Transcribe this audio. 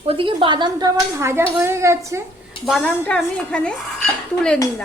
ওদিকে বাদামটা আমার ভাজা হয়ে গেছে, বাদামটা আমি এখানে তুলে নিলাম।